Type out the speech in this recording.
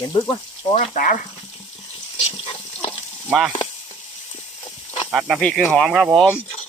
ห็นบึกวะ โอ้ น้ำตาล มา ผัดน้ำพริกคือหอมครับผม